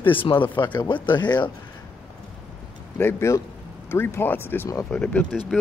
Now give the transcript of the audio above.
This motherfucker, what the hell? They built three parts of this motherfucker. They built this building.